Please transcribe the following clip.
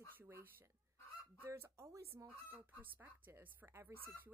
Situation. There's always multiple perspectives for every situation.